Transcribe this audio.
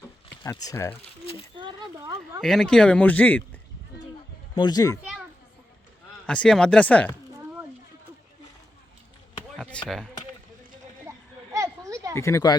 আচ্ছা, এখানে কি হবে? মসজিদ? মসজিদ আসিয়া মাদ্রাসা। আচ্ছা, এখানে কয়েক।